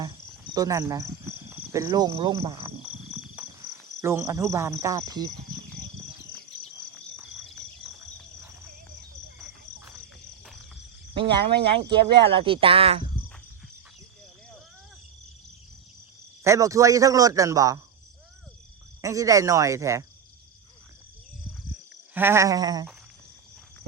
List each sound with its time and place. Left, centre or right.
0.0 s cricket: centre
4.0 s speech: centre
9.4 s cricket: centre
11.1 s speech: centre
16.4 s speech: centre
19.0 s speech: centre
22.1 s speech: centre